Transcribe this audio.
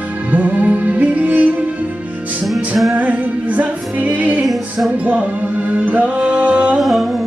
Want me? Sometimes I feel so alone.